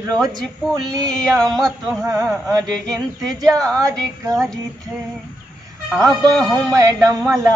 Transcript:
रोज पुलिया म तुहार इंतजार करिथे, आबा हो मैडम।